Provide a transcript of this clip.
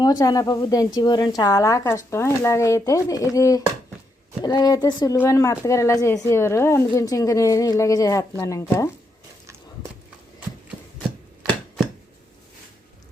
శనగపప్పు దంచేవారు చాలా కష్టం. ఇలాగైతే సులువని మా అత్తగారు ఇలా చేసేవారు. అందుగురించి ఇంకా నేను ఇలాగే చేస్తున్నాను. ఇంకా.